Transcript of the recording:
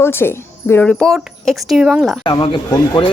চলছে। Bureau report, XTV Bangla. আমাকে phone করে।